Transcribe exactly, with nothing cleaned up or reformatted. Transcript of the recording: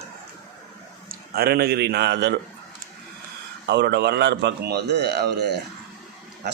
அருணகிரிநாதர் அவரோட வரலாறு பார்க்கும்போது அவர்.